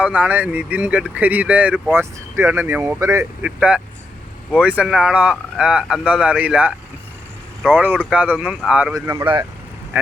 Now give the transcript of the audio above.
എന്നാണ് നിതിൻ ഗഡ്കരിയുടെ ഒരു പോസ്റ്റ് കണ്ട്. മൂപ്പര് ഇട്ട വോയിസ് തന്നെയാണോ എന്താണെന്ന് അറിയില്ല. ടോള് കൊടുക്കാതൊന്നും ആരും നമ്മുടെ.